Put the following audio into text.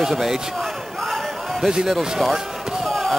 Of age. Busy little start.